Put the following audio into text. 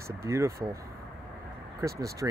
It's a beautiful Christmas tree.